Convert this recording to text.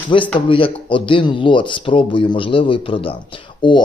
Виставлю як один лот, спробую, можливо, і продам. О,